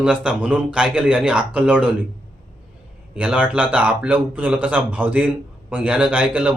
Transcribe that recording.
नसता. म्हणून काय केलं, याने अक्कल लढवली. याला वाटलं आता आपल्या उपोषणाला कसा भाव देईन. मग यानं काय केलं?